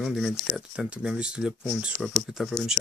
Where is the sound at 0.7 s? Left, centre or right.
Centre.